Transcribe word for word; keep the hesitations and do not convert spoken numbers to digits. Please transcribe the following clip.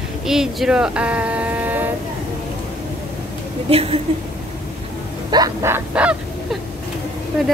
Ijroat. Pada.